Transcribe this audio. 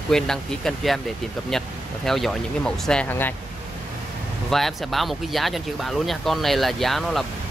Quên đăng ký kênh cho em để tiện cập nhật và theo dõi những cái mẫu xe hàng ngày. Và em sẽ báo một cái giá cho anh chị các bạn luôn nha. Con này là giá nó là